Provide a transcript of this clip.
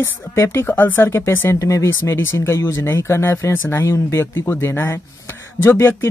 इस peptic ulcer के patient में भी इस मेडिसिन का यूज नहीं करना है फ्रेंड्स, ना ही उन व्यक्ति को देना है। जो व्यक्ति